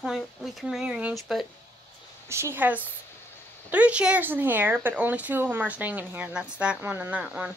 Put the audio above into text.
Point we can rearrange, but she has 3 chairs in here, but only 2 of them are staying in here, and that's that one and that one.